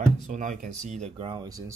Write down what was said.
Right, so now you can see the ground isn't